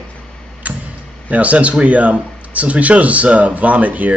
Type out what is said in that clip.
Now, since we chose Vomit here,